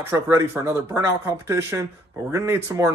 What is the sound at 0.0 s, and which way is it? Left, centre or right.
Speech, right.